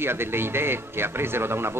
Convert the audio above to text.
Delle idee che appresero da una